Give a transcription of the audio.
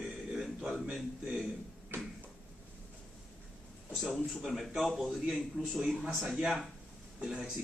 Eventualmente, o sea, un supermercado podría incluso ir más allá de las exigencias.